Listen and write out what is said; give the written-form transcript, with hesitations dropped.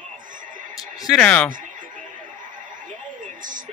Sit down.